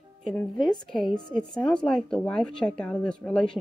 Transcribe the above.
In this case, it sounds like the wife checked out of this relationship.